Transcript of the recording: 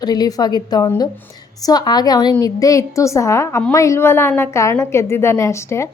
Relief ಆಗಿತ್ತು ಅವನದು. So ಹಾಗೆ ಅವನಿಗೆ ನಿದ್ದೆ ಇತ್ತು ಸಹ, ಅಮ್ಮ ಇಲ್ವಲ್ಲ ಅನ್ನೋ ಕಾರಣಕ್ಕೆ ಎದ್ದಿದ್ದಾನೆ ಅಷ್ಟೇ.